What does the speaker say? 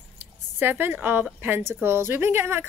Seven of Pentacles. We've been getting that